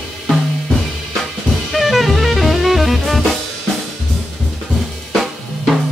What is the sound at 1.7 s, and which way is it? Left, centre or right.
Drum kit, centre.